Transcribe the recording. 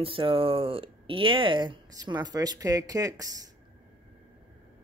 So yeah, it's my first pair of kicks.